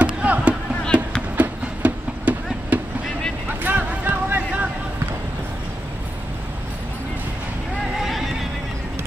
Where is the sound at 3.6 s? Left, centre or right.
Right.